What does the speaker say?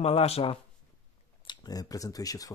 Malarza prezentuje się w sposób